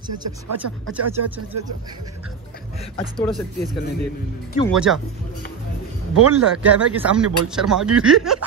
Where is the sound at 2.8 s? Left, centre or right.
Centre.